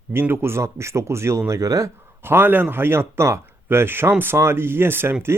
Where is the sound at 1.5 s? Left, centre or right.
Right.